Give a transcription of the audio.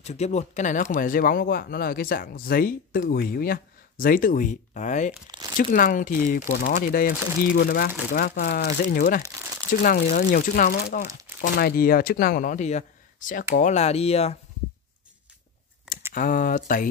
Trực tiếp luôn. Cái này nó không phải là giấy bóng đâu các bạn, nó là cái dạng giấy tự hủy nhá, giấy tự hủy. Đấy, chức năng thì của nó thì đây em sẽ ghi luôn đấy bác, để các bác dễ nhớ này. Chức năng thì nó nhiều chức năng lắm các bạn. Con này thì chức năng của nó thì sẽ có là đi tẩy.